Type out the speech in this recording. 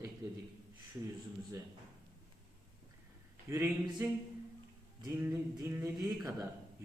Ekledik şu yüzümüze. Yüreğimizin dinlediği kadar.